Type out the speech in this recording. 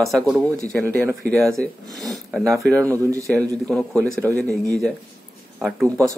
আশা করবো যে চ্যানেলটি যেন ফিরে আসে, আর না ফিরার নতুন যে চ্যানেল যদি কোনো খোলে সেটাও যেন এগিয়ে যায়। আর টুম্পা।